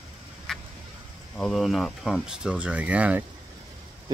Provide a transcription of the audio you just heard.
Although not pumped, still gigantic.